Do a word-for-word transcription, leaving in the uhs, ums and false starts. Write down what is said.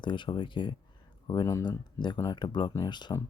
থেকে সবাইকে অভিনন্দন। দেখুন, একটা ব্লগ নিয়ে আসলাম।